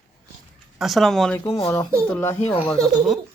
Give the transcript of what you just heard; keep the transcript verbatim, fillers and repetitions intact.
আসসালামু আলাইকুম ওয়া রাহমাতুল্লাহি ওয়া বারাকাতুহু।